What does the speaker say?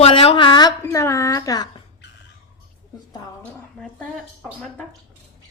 แล้วครับ น่ารักอ่ะ ลูกตองออกมาเตอะออกมาเตอะ